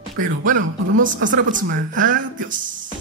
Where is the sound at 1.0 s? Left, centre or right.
Right.